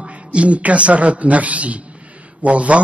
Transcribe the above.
انكسرت نفسي.